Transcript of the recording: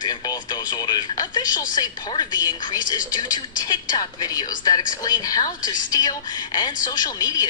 In both those orders. Officials say part of the increase is due to TikTok videos that explain how to steal and social media.